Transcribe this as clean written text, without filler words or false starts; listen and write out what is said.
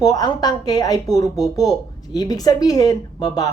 Po ang tangke ay puro pupo. Ibig sabihin, mabaho.